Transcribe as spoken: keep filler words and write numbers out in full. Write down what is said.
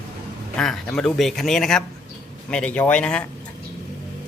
อ่าเดี๋ยวมาดูเบรกคันนี้นะครับ ไม่ได้ย้อยนะฮะ